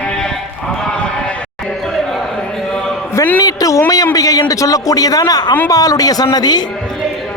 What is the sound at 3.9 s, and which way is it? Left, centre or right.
A man's voice, left.